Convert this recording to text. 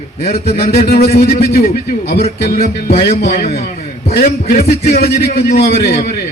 നേരത്തെ നന്ദേട്ടനോട് സൂചിപ്പിച്ചു, അവർക്കെല്ലാം ഭയമാണ്. ഭയം ഗ്രസിച്ചു കളഞ്ഞിരിക്കുന്നു അവരെ.